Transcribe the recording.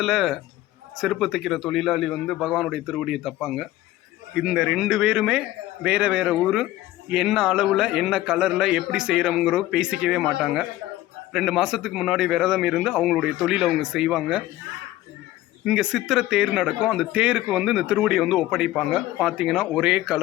செருப்பு தைக்கிற தொழிலாளி வந்து பகவானுடைய திருவடியை தப்பாங்க. இந்த ரெண்டு பேருமே வேறு வேறு ஊர், என்ன அளவில் என்ன கலரில் எப்படி செய்கிறோங்கிறோ பேசிக்கவே மாட்டாங்க. 2 மாதத்துக்கு முன்னாடி விரதம் இருந்து அவங்களுடைய தொழிலை அவங்க செய்வாங்க. இங்கே சித்திரை தேர் நடக்கும். அந்த தேருக்கு வந்து இந்த திருவடியை வந்து ஒப்படைப்பாங்க. பார்த்தீங்கன்னா ஒரே கலர்.